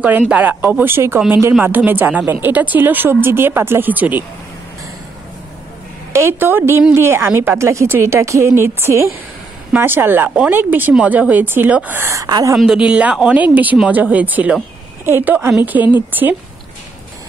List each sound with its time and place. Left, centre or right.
0.0 s speech: right
6.1 s a woman's voice: right
12.6 s speech: centre